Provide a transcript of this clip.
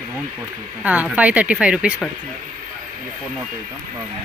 Own cost. ₹535 పడుతుంది. ఇది 408 బాగుంది.